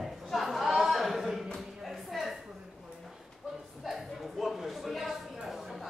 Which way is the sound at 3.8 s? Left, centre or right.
Centre.